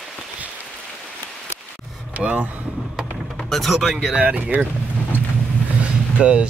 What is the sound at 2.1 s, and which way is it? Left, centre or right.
Speech, right.